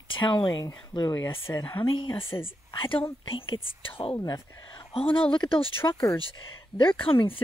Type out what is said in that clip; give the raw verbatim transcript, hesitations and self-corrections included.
Telling Louie, I said, honey, I says, I don't think it's tall enough. Oh no, look at those truckers. They're coming through.